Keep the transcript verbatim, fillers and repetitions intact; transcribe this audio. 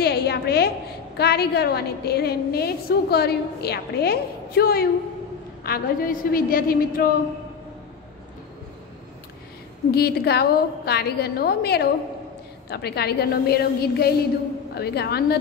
અહીં આપણે કારીગરો અને તેને શું કર્યું એ આપણે જોયું. આગળ જોઈશું વિદ્યાર્થી મિત્રો. ગીત ગાવો કારીગરનો મેળો. તો આપણે કારીગરનો મેળો ગીત ગાઈ લીધું, હવે ગાવાનું.